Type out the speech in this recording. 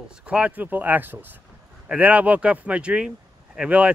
Quadruple axels. And then I woke up from my dream and realized